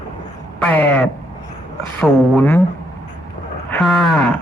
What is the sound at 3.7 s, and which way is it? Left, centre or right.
Cattle, centre.